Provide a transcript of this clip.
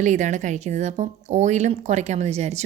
ഇതാണ് കഴിക്കുന്നത്. അപ്പം ഓയിലും കുറയ്ക്കാമെന്ന് വിചാരിച്ചു.